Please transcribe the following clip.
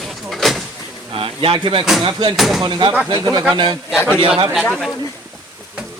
ญาติขึ้นไปคนนึงครับเพื่อนขึ้นไปคนหนึ่งครับเพื่อนขึ้นไปคนหนึ่งคนเดียวครับ